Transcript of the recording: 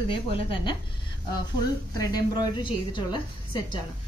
ഇതേപോലെ തന്നെ full thread embroidery ചെയ്തിട്ടുള്ള സെറ്റാണ്.